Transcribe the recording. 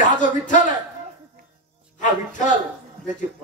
हा जो विठ्ठल आहे, हा विठ्ठल त्याची.